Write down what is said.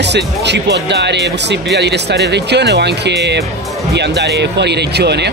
Ci può dare possibilità di restare in regione o anche di andare fuori regione.